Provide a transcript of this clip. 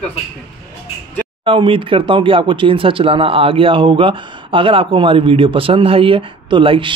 कर सकते हैं। मैं उम्मीद करता हूं कि आपको चेनसा चलाना आ गया होगा। अगर आपको हमारी वीडियो पसंद आई है तो लाइक।